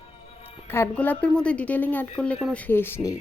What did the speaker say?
কাঠগোলাপের মধ্যে detailing add করলে কোনো শেষ নেই।